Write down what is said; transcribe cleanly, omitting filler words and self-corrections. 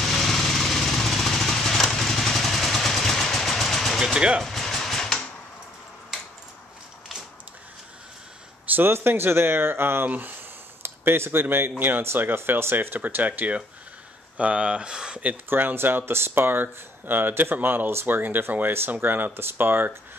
We're good to go. So those things are there basically to make, you know, it's like a fail-safe to protect you. It grounds out the spark. Different models work in different ways. Some ground out the spark.